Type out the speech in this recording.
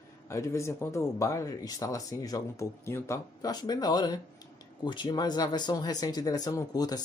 Aí de vez em quando eu baixo, instalo assim, jogo um pouquinho e tal. Eu acho bem da hora, né? Curti, mas a versão recente dele assim eu não curto.